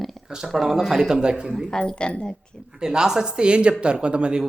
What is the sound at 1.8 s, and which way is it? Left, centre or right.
Speech, left.